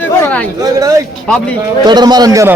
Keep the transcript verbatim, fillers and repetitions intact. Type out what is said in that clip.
তো এটার মারেন কেন?